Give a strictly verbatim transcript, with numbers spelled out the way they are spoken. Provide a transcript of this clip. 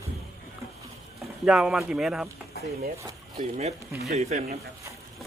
ยาวประมาณกี่เมตรนะครับ สี่เมตร สี่เมตรสี่เซนครับ